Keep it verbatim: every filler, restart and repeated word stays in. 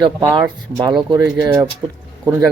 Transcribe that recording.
Parts ভালো করে যে কোনো জায়গায়।